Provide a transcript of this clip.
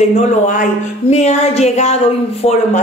No lo hay. Me ha llegado información.